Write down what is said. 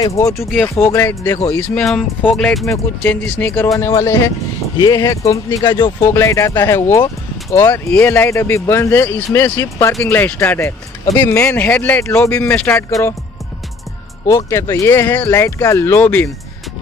हो चुकी है फॉग लाइट। देखो इसमें हम फॉग लाइट में कुछ चेंजेस नहीं करवाने वाले हैं। ये है कंपनी का जो फॉग लाइट आता है वो, और ये लाइट अभी बंद है, इसमें सिर्फ parking light start है। अभी main headlight low beam में स्टार्ट करो। ओके, तो ये है लाइट का लो बीम।